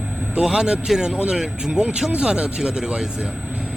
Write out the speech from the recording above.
또 한 업체는 오늘 준공 청소하는 업체가 들어가 있어요.